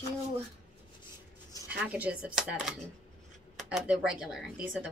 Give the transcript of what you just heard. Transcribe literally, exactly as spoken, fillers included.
Two packages of seven of the regular. These are the